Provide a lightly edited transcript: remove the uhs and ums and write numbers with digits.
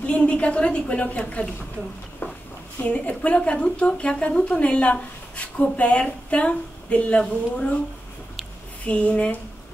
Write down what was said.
L'indicatore di quello che è accaduto. Quello che è accaduto nella scoperta del lavoro fine.